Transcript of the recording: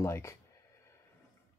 Like.